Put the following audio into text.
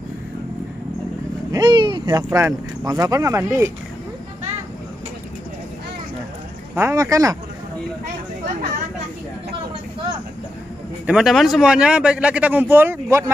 Hei, Zafran. Bang Zafran nggak mandi? Ah, makanlah. Teman-teman semuanya, baiklah kita ngumpul buat.